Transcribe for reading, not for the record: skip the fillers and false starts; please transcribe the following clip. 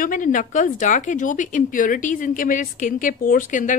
जो मेरे knuckles dark है, जो भी इम्प्योरिटीज इनके मेरे स्किन के पोर्स के अंदर।